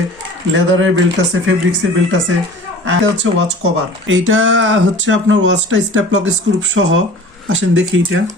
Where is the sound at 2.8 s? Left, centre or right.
Right.